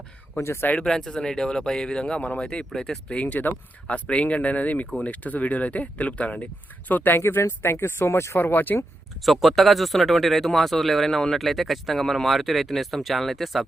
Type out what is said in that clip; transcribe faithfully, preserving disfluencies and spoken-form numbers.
కొంచెం side branches అనేవి develop అయ్యే విధంగా మనమైతే ఇప్పుడైతే స్ప్రేయింగ్ చేద్దాం. ఆ స్ప్రేయింగ్ అండ్ అనేది మీకు నెక్స్ట్ వీడియోలో అయితే తెలుపుతానండి. So thank you friends, thank you so much for watching. So కొత్తగా చూస్తున్నటువంటి రైతు మహాసోదరులు ఎవరైనా ఉన్నట్లయితే ఖచ్చితంగా మన మారుతి రైతు నేస్తం ఛానల్ అయితే.